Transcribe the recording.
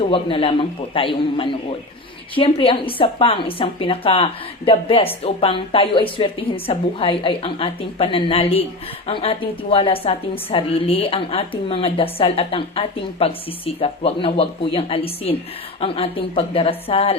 Huwag na lamang po tayong manood. Siyempre, ang isa pang, isang pinaka the best upang tayo ay swertihin sa buhay ay ang ating pananalig, ang ating tiwala sa ating sarili, ang ating mga dasal at ang ating pagsisikap. Huwag na huwag po yung alisin ang ating pagdarasal.